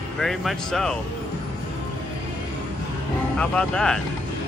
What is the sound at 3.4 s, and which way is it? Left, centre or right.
Speech, centre.